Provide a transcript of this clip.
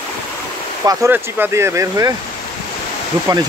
পাথরের চিপা দিয়ে বের হয়ে ধূপপানি।